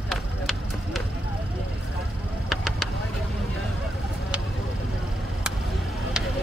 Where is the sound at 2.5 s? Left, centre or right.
Centre.